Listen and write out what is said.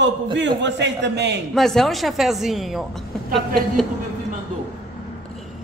Viu? Vocês também. Mas é um chafezinho. Cafezinho que o meu filho mandou.